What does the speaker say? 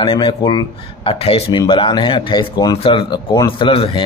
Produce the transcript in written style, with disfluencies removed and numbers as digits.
में कुल 28 मेंबरान हैं, 28 काउंसलर्स हैं।